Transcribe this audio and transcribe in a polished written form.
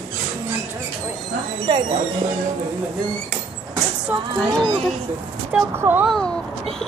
There you go. It's so cold. So cold.